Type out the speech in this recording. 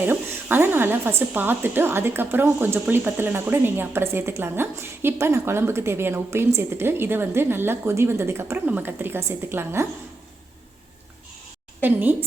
அதனால் ஃபஸ்ட்டு பார்த்துட்டு அதுக்கப்புறம் கொஞ்சம் புளி பத்தலைன்னா கூட நீங்கள் அப்புறம் சேர்த்துக்கலாங்க. இப்போ நான் குழம்புக்கு தேவையான உப்பையும் சேர்த்துட்டு இதை வந்து நல்லா கொதி வந்ததுக்கப்புறம் நம்ம கத்திரிக்காய் சேர்த்துக்கலாங்க. தண்ணி.